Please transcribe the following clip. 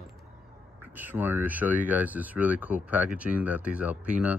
Just wanted to show you guys this really cool packaging that these Alpina